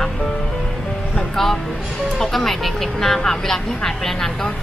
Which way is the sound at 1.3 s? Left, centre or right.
Centre.